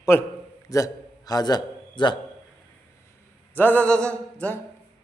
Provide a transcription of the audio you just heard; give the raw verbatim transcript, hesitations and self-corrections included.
पळ जा. हा, जा जा जा जा जा जा जा.